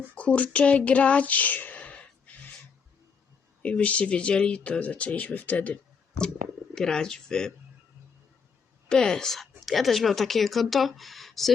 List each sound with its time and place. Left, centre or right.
0.2 s speech: left
3.6 s speech: centre
8.9 s a woman's voice: centre